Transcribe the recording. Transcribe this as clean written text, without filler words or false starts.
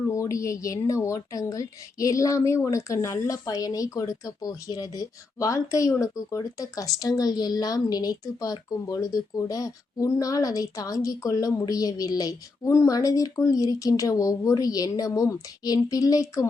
ஓடிய எண்ண ஓட்டங்கள் எல்லாமே உனக்கு நல்ல பயனை கொடுக்க போகிறது. வாழ்க்கை உனக்கு கொடுத்த கஷ்டங்கள் எல்லாம் நினைத்து பார்க்கும் பொழுது கூட உன்னால் அதை தாங்கிக் கொள்ள முடியவில்லை. உன் மனதிற்குள் இருக்கின்ற ஒவ்வொரு எண்ணமும் என் பிள்ளைக்கு.